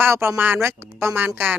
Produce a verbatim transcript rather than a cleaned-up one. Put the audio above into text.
ป้าประมาณไว้ประมาณการ